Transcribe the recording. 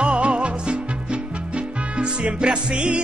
Siempre ha sido.